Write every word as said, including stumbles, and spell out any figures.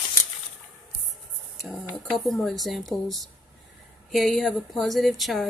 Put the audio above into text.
Uh, a couple more examples. Here you have a positive charge.